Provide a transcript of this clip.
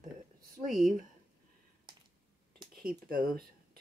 the sleeve to keep those.